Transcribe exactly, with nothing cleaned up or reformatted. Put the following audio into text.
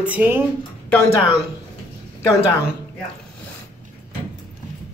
Going down. Going down. Yeah.